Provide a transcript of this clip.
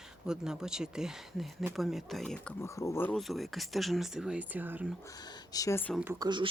Одна, бачите, не пам'ятаю, яка махрова, розова, якась теж називається гарно. Щас вам покажу.